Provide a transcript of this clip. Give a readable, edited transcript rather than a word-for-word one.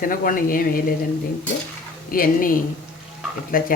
తినకుండా ఏం వేయలేదండి దీంట్లో. ఇవన్నీ ఇట్లా.